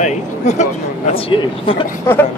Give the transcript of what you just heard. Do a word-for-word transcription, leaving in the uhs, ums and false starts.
Me? That's you.